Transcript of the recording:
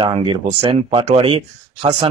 Jahangir Hossain Patwari, Hasan.